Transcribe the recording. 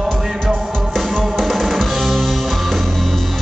Falling on the floor.